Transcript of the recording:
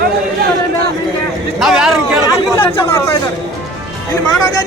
ನಾವ್ ಯಾರನ್ನ ಕೇಳಬೇಕು? ನಿರ್ಲಕ್ಷ್ಯ ಮಾಡ್ತಾ ಇದ್ದಾರೆ. ಇಲ್ಲಿ ಮಾಡೋದೇ.